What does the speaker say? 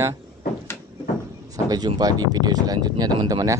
Sampai jumpa di video selanjutnya teman-teman ya.